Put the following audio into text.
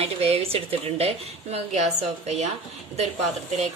വേവിച്ചെടുത്തിട്ടുണ്ട്. നമുക്ക് gas off ചെയ്യാം. ഇതൊരു പാത്രത്തിലേക്ക്.